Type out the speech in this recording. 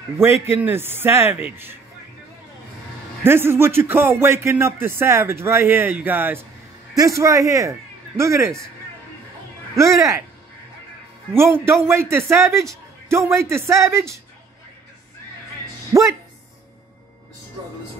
Waking the savage. This is what you call waking up the savage right here, you guys. This right here. Look at this. Look at that. Don't wake the savage. Don't wake the savage. What?